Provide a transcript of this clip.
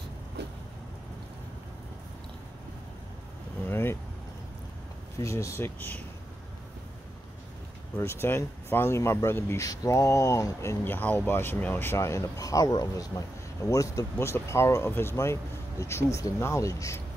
All right. Ephesians 6, verse 10. Finally, my brother, be strong in Yahweh Hashem Yahushai and the power of his might. And what's the power of his might? The truth, the knowledge.